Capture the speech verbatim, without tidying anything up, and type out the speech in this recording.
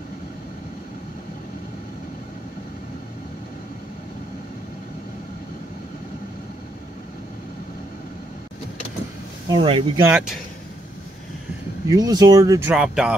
All right, we got Eula's order dropped off.